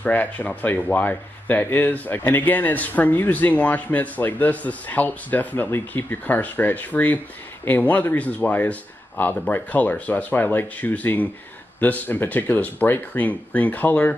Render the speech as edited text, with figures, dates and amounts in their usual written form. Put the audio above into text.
Scratch, and I'll tell you why that is. And again, it's from using wash mitts like this. This helps definitely keep your car scratch free. And one of the reasons why is the bright color. So that's why I like choosing this in particular, this bright green color.